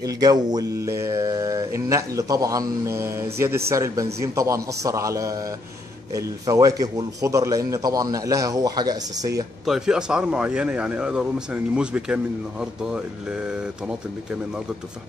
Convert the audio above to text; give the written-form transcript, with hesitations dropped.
الجو، النقل طبعا، زيادة سعر البنزين طبعا أثر على الفواكه والخضر، لأن طبعا نقلها هو حاجة أساسية. طيب في أسعار معينة، يعني أقدر أقول مثلا الموز بكام النهارده، الطماطم بكام النهارده، التفاح؟